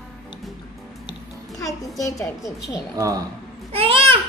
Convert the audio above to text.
他直接走进去了。啊。哎呀！